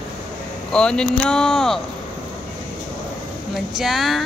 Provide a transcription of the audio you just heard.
O Nunu. Maja.